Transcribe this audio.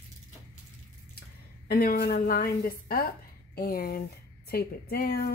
And then we're gonna line this up and tape it down.